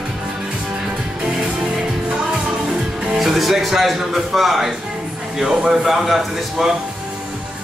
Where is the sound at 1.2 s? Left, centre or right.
Centre.